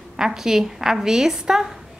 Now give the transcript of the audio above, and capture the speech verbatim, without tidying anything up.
Aqui a vista.